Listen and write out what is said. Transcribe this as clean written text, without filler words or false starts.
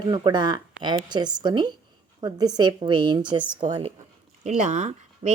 కూడా యాడ్ చేసుకొని కొద్దిసేపు వేయించేసుకోవాలి. ఇలా.